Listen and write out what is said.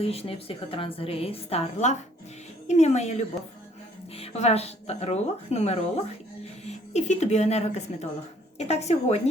Психотрансгри Старлах. Ім'я моє Любов. Ваш таролог, нумеролог і фітобіоенергокосметолог. І так, сьогодні.